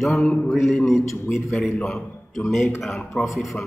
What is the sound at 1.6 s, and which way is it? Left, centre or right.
A man's voice, centre.